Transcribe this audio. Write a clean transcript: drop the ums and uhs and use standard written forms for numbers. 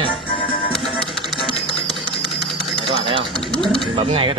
Các bạn thấy không? Bấm ngay.